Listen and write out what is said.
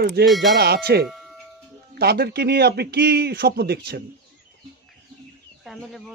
যে যারা আছে তাদেরকে নিয়ে আপনি কি স্বপ্ন দেখছেন? ফ্যামিলি।